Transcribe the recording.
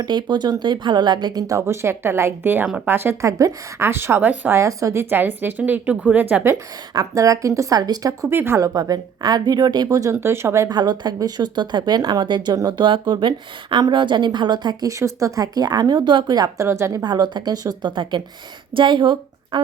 এই পর্যন্তই। ভালো লাগলে কিন্তু অবশ্যই একটা লাইক দিয়ে আমার পাশে থাকবেন। আর সবাই সয়া সৌদি চাইনিজ রেস্টুরেন্টে একটু ঘুরে যাবেন, আপনারা কিন্তু সার্ভিসটা খুবই ভালো পাবেন। আর ভিডিওটা এই পর্যন্তই। সবাই ভালো থাকবেন, সুস্থ থাকবেন, আমাদের জন্য দোয়া করবেন। আমরাও জানি ভালো থাকি, সুস্থ থাকি। আমিও দোয়া করি আপনারাও জানি ভালো থাকেন, সুস্থ থাকেন। যাই হোক।